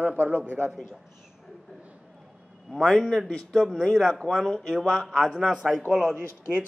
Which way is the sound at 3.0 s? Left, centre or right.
Centre.